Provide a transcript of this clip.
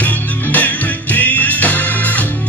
American.